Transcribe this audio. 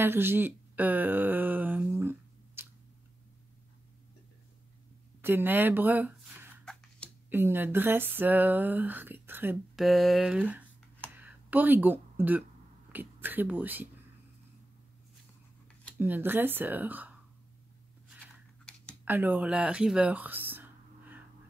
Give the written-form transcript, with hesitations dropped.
Énergie Ténèbres, une dresseur qui est très belle, Porygon 2 qui est très beau aussi, une dresseur. Alors la reverse.